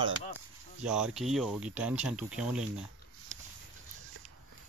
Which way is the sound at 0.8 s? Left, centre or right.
Centre.